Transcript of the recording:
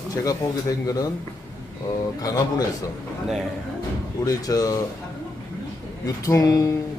제가 보게 된 거는 광화문에서 네. 우리 저 유통.